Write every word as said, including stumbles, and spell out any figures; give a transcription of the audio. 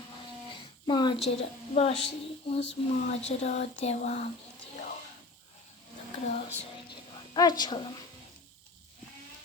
Macera başlığımız macera devam ediyor. Kral var. Açalım.